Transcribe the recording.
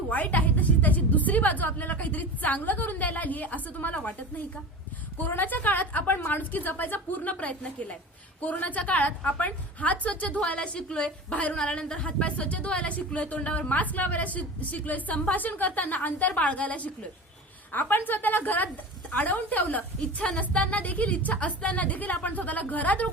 वाईट आहे, तशी त्याची दुसरी बाजू आपल्याला काहीतरी चांगलं करून द्यायला आली आहे असं तुम्हाला वाटत नाही का? कोरोनाच्या काळात आपण माणुसकी जपायचा पूर्ण प्रयत्न केलाय. कोरोनाच्या काळात आपण हात स्वच्छ धुवायला शिकलोय, बाहेरून आल्यानंतर हातपाय स्वच्छ धुवायला शिकलोय, तोंडावर मास्क लावायला शिकलोय, संभाषण करताना अंतर बाळगायला शिकलोय. आपण स्वतःला घरात अडवून ठेवलं, इच्छा नसताना देखील, इच्छा असताना देखील आपण स्वतःला घरात.